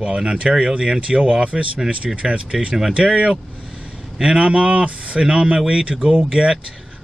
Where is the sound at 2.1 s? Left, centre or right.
Right.